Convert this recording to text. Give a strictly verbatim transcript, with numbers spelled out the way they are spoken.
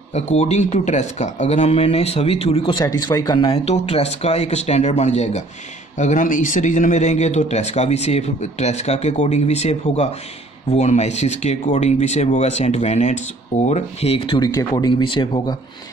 According to ट्रेस्का, अगर हमने सभी थ्योरी को सेटिस्फाई करना है तो ट्रेस्का एक स्टैंडर्ड बन जाएगा। अगर हम इस रीजन में रहेंगे तो ट्रेस्का भी सेफ, ट्रेस्का के अकॉर्डिंग भी सेफ होगा, वोन माइसिस के अकॉर्डिंग भी सेफ होगा, सेंट वेनेट्स और हेग थ्योरी के अकॉर्डिंग भी सेफ होगा।